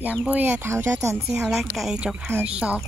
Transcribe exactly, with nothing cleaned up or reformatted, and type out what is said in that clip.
飲杯嘢唞咗陣之後呢，繼續向索。